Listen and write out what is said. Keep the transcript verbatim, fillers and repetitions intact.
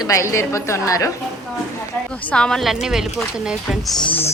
బయలుదేరిపోతున్నారు. సామాన్లు అన్నీ వెళ్ళిపోతున్నాయి ఫ్రెండ్స్.